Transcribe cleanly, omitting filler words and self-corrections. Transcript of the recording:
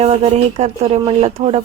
वगैरे हे करतो रे म्हणलं थोडं.